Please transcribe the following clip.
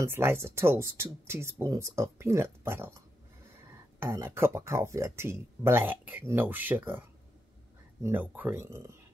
One slice of toast, 2 teaspoons of peanut butter, and a cup of coffee or tea, black, no sugar, no cream.